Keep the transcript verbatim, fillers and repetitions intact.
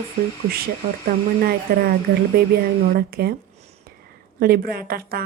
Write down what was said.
Full ಖುಷಿ ಅವ್ರ ತಮ್ಮನ್ನ ಈ ಥರ ಗರ್ಲ್ ಬೇಬಿ ಆಗಿ ನೋಡೋಕ್ಕೆ. ನೋಡಿ, ಇಬ್ಬರು ಆಟ ಆಡ್ತಾ.